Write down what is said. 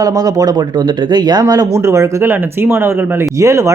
போடப்பட்டு வந்துட்டு இருக்கு. என் மேல 3 வழக்குகள், அண்ணன் சீமான் அவர்கள் மேல 7.